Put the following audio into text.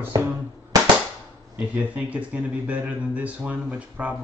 Soon. If you think it's going to be better than this one, which probably.